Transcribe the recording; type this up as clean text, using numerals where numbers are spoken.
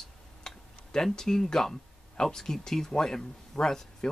Dentyne Gum helps keep teeth white and breath feeling.